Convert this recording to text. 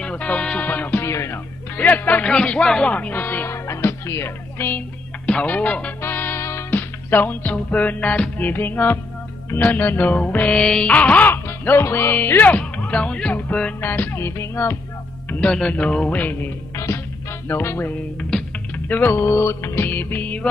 You know, Sound Trooper no fear now. Yes, Sound music and no care. Sing. Oh. Sound Trooper not giving up. No, no, no way. No way. Yo. Sound Trooper not giving up. No, no, no way. No way. The road may be rough.